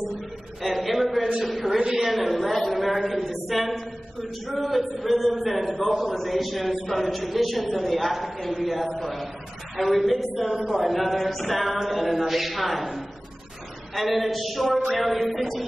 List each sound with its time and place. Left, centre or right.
0.6 s a sound: centre
1.8 s a woman's voice: centre
2.0 s a man's voice: centre
11.7 s a capella: centre
12.0 s a man's voice: centre